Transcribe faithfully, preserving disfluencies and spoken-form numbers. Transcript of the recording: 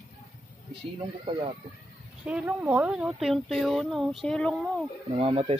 Isilong ko kaya to. Silong mo, ayun oh, tuyong-tuyo no. Silong mo. Namamatay.